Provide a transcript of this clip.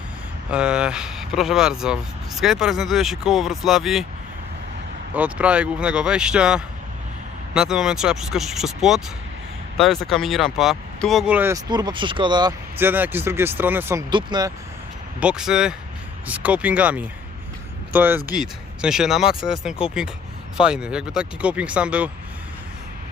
Proszę bardzo. Skatepark znajduje się koło Wrocławii. Od prawie głównego wejścia. Na ten moment trzeba przeskoczyć przez płot. To jest taka mini rampa. Tu w ogóle jest turbo przeszkoda. Z jednej, jak i z drugiej strony są dupne boksy z copingami. To jest git. W sensie na maksa jest ten coping fajny. Jakby taki coping sam był.